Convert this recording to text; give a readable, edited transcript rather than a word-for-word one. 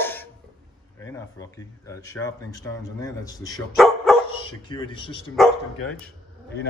Enough, Rocky. Sharpening stones in there. That's the shop's security system, just in case.